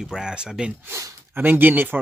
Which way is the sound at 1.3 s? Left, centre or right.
Right.